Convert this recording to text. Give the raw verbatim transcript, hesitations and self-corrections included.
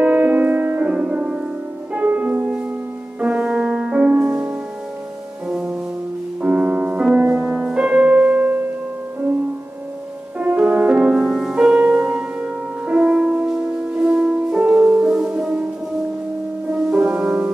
(no speech)